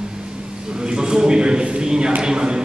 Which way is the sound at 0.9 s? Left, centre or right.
Centre.